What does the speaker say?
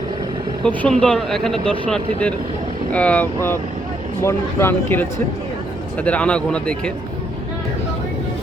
খুব সুন্দর, এখানে দর্শনার্থীদের মন প্রাণ কেড়েছে তাদের আনাগোনা দেখে।